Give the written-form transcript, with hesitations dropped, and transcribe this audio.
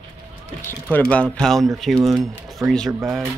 So put about a pound or two in freezer bag.